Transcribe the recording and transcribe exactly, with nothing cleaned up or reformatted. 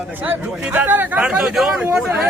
લુખીદાર પાડતો જો.